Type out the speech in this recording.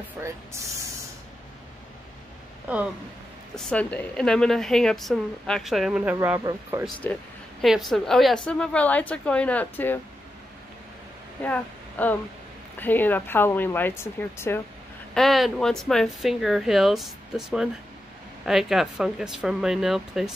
Difference. Sunday, and I'm gonna hang up some, actually I'm gonna have Robert, of course, to hang up some, oh yeah, some of our lights are going up too. Yeah, hanging up Halloween lights in here too. And once my finger heals, this one, I got fungus from my nail place.